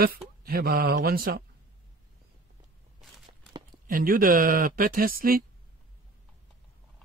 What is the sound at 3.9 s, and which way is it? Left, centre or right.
Speech, right.